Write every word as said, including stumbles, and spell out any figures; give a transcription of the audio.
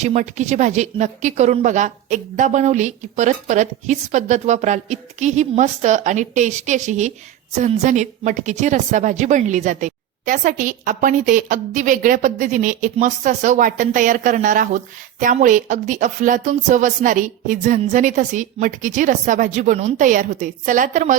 मटकीची भाजी नक्की करून बघा. एकदा बनवली की परत परत हीच पद्धत वापराल, इतकी ही मस्त आणि टेस्टी अशी ही झणझणीत मटकीची रस्सा भाजी बनली जाते. त्यासाठी आपण इथे अगदी वेगळ्या पद्धतीने एक मस्त असं वाटण तयार करणार आहोत. त्यामुळे अगदी अफलातून चव असणारी ही झणझणीत अशी मटकीची रस्सा भाजी बनवून तयार होते. चला तर मग.